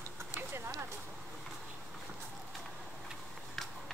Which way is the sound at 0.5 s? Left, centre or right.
Right.